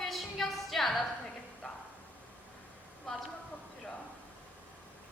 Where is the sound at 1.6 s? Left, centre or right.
Left.